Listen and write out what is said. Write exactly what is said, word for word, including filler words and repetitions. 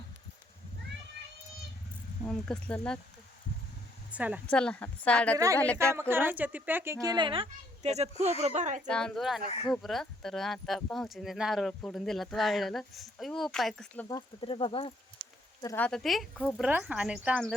ऊन कसलं लागतं. चला. चला आता साड्या तर झाल्या पॅक करून. करायच्या, ती पॅकिंग केलंय ना, त्याच्यात खोबरं भरायचं. तांदूळ आणि खोबरं. तर आता भाऊजीने नारळ फोडून दिला तर वाळलेलं. अयो, पाय कसलं भाजतात रे बाबा. तर आता ते खोबरं आणि तांदूळ.